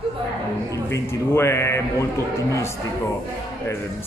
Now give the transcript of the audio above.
Il 22 è molto ottimistico.